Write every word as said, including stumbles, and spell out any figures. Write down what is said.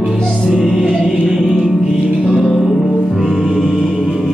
Was thinking of me.